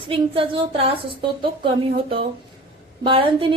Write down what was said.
स्विंगचा जो त्रास असतो तो कमी होतो. बाळंतिणी.